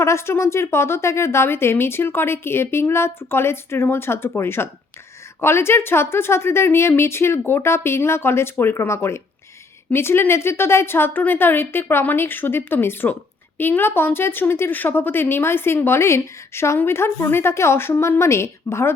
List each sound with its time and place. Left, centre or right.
0.0 s speech: left